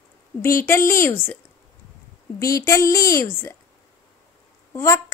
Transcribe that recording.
Betel leaves, betel leaves. వక్క.